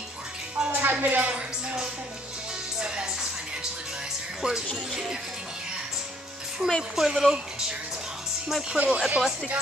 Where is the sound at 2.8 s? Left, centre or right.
Centre.